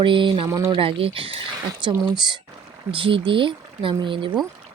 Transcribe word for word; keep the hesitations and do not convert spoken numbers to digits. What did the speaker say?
পরে নামানোর আগে এক চামচ ঘি দিয়ে নামিয়ে দেব।